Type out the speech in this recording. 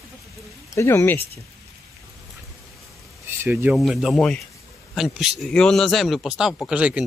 Идем вместе. Все, идем мы домой. Ань, пусть його на землю постав, покажи, як він.